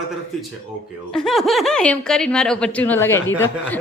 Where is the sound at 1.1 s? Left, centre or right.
Centre.